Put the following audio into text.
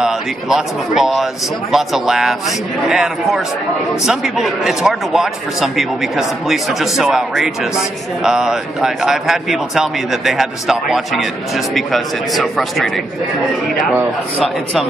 Lots of applause, lots of laughs, and of course, some people, it's hard to watch for some people because the police are just so outrageous. I've had people tell me that they had to stop watching it just because it's so frustrating. Wow. In some